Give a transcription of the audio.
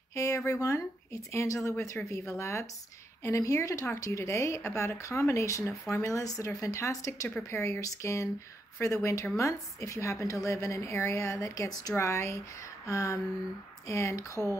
Hey everyone, it's Angela with Reviva Labs, and I'm here to talk to you today about a combination of formulas that are fantastic to prepare your skin for the winter months if you happen to live in an area that gets dry and cold.